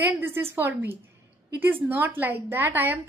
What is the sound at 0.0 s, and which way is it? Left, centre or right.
A woman's voice, right.